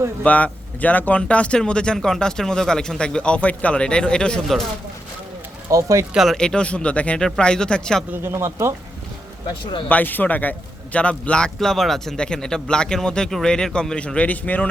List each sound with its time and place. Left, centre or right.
0.2 s speech: left
5.6 s speech: right
6.3 s speech: centre
8.1 s speech: right
9.9 s speech: left